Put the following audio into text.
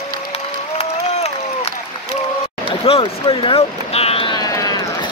Hey, close, 3-0.